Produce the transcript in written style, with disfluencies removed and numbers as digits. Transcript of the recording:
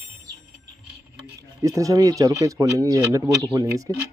इस तरह से हम ये चारों पेच खोलेंगे, ये नट बोल्ट खोलेंगे इसके।